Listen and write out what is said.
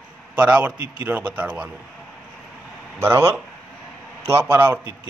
પરાવર્તિત કિરણ બતાડવાનું, બરાબર? તો આ પરાવર્તિત.